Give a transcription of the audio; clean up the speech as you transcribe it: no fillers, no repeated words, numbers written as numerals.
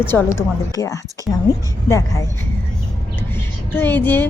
চলো তোমাদেরকে আজকে আমি দেখাই। তো এই যে।